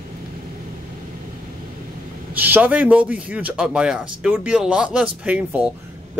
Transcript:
Shove a Moby Huge up my ass. It would be a lot less painful.